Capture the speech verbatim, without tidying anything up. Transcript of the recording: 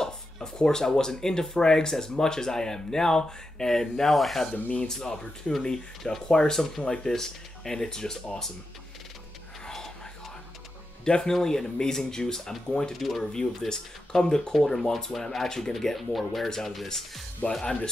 Of course, I wasn't into frags as much as I am now, and now I have the means and opportunity to acquire something like this, and it's just awesome. Oh my god. Definitely an amazing juice. I'm going to do a review of this come the colder months when I'm actually gonna get more wares out of this, but I'm just